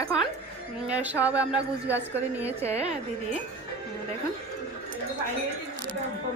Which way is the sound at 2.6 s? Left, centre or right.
Right.